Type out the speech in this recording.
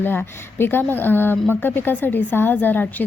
मका पिकासाठी 6800.